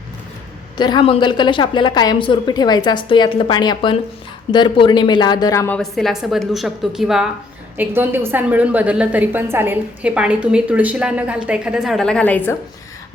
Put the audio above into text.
तर हा मंगल कलश आपल्याला कायमस्वरूपी ठेवायचा असतो. यातलं पाणी आपण दर पौर्णिमेला, दर अमावस्येला असं बदलू शकतो किंवा 1-2 दिवसांमिळून बदललं तरी पण चालेल. हे पाणी तुम्ही तुळशीला न घालता एखाद्या झाडाला घालायचं.